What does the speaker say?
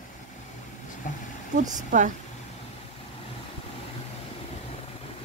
Spa. Foot spa.